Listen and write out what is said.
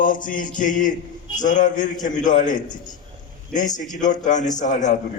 Altı ilkeyi zarar verirken müdahale ettik. Neyse ki dört tanesi hala duruyor.